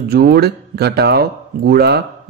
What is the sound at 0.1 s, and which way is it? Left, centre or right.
Speech, right.